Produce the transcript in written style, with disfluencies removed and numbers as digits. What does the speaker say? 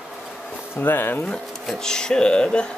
Then it should